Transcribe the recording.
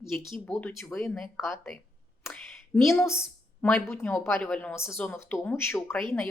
які будуть виникати. Мінус майбутнього опалювального сезону в тому, що Україна